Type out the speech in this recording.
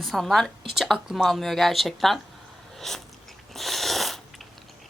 İnsanlar hiç aklım almıyor gerçekten.